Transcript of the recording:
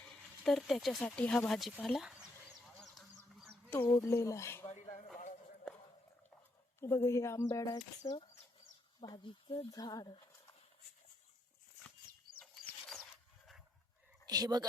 तर त्याच्यासाठी हा भाजीपाला तोडलेला आहे. बघ, हे आंब्याचं भाजीचं झाड हे बघा.